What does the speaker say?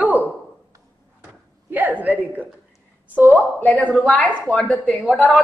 Yes, very good. So let us revise what the thing. What are all